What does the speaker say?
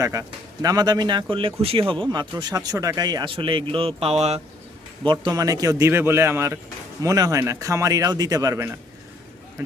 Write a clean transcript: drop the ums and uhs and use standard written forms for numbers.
টাকা। দামাদামি না করলে খুশি হব। মাত্র 700 টাকায় আসলে এগুলো পাওয়া বর্তমানে কেউ দিবে বলে আমার মনে হয় না, খামারিরাও দিতে পারবে না।